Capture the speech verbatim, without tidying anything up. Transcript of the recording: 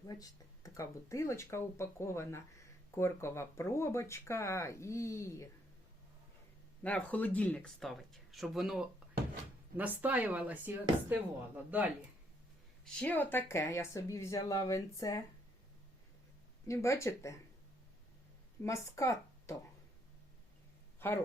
Бачите, така бутилочка упакована, коркова пробочка і на, в холодильник ставить, щоб воно настаювалось і остивало. Далі. Ще отаке я собі взяла винце. І бачите? Маскатто. Хороше.